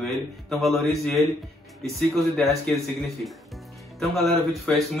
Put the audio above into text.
Ele, então valorize ele e siga os ideais que ele significa. Então galera, o vídeo foi esse.